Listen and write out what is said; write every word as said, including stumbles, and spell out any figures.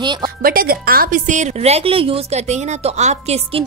हैं, बट अगर आप इसे रेगुलर यूज करते हैं ना तो आपके स्किन।